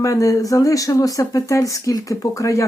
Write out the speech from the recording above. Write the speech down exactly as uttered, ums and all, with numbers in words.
Мене залишилося петель, скільки по краях.